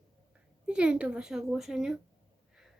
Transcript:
Widziałem to wasze ogłoszenie.